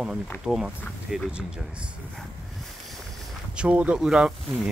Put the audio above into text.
の御事を祀っている神社です。ちょうど裏にね、